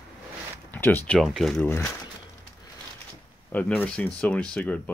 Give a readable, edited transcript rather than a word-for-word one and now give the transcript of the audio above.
Just junk everywhere. I've never seen so many cigarette butts.